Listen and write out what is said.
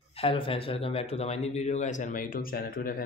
Hello friends, welcome back to the my new video guys and my YouTube channel. Today.